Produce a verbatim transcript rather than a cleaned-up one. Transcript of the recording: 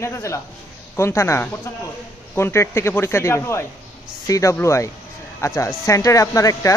ঝিনাইদহ জেলা। কোন থানা? কোটচাঁদপুর। কোন ট্রেড থেকে পরীক্ষা দিবেন? সিডব্লিউআই। আচ্ছা, সেন্টারে আপনার একটা।